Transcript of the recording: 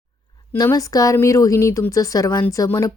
नमस्कार, मी रोहिणी, तुमचं सर्वांचं मन.